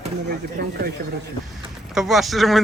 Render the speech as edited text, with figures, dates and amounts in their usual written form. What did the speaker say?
No wejdzie promka i się wrócimy. To była, szczerze mówiąc,